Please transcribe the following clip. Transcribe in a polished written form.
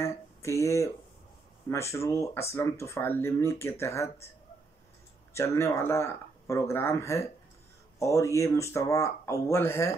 कि ये मशरू असलम फ़अल्लिमनी के तहत चलने वाला प्रोग्राम है और ये मुस्तवा अव्वल है।